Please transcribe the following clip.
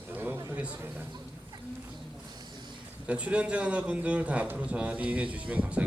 하도록 하겠습니다. 자, 출연자분들 다 앞으로 자리해 주시면 감사하겠습니다.